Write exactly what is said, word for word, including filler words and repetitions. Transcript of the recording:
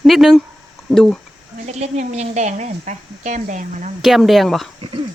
นิดนึง ดู มันเล็กๆยังมันยังแดงเลยเห็นปะแก้มแดงมาแล้ว แก้มแดงบ่